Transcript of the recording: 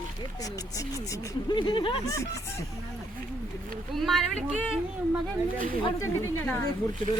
ഉമ്മാനെ വിളിക്ക്. ഒറ്റക്ക് തിന്നടാ.